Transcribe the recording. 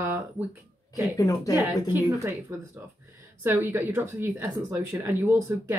We keeping updated with the keeping updated with the stuff. So you got your Drops of Youth Essence Lotion, and you also get